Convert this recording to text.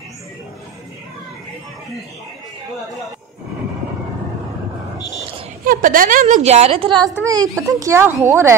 पता नहीं हम लोग जा रहे थे रास्ते में, पता क्या हो रहा है।